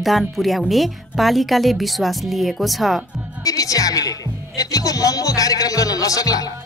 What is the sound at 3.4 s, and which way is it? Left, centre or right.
Speech, left.